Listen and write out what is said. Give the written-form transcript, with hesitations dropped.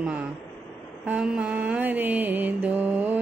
हमारे दो।